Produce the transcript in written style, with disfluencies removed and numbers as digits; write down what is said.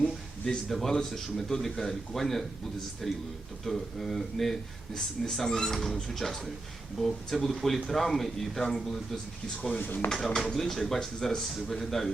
Десь здавалося, що методика лікування буде застарілою, тобто не саме сучасною. Бо це були політравми, і травми були досить такі сховані, там травми обличчя. Як бачите, зараз виглядаю.